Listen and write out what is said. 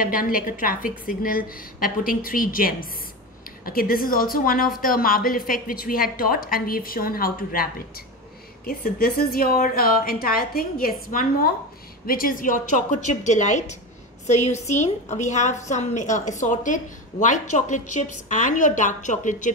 Have done like a traffic signal by putting 3 gems. Okay, this is also one of the marble effect which we had taught, and we have shown how to wrap it. Okay, so this is your entire thing. Yes, one more, which is your Chocochip Delight. So you've seen we have some assorted white chocolate chips and your dark chocolate chips.